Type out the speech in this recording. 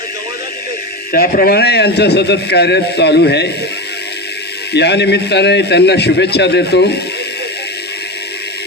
त्याप्रमाणे यांचं सतत कार्य चालू आहे. या निमित्ताने त्यांना शुभेच्छा देतो.